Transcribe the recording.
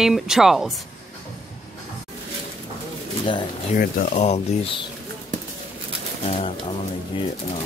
Charles. Guys, here at the Aldi's, and I'm gonna get.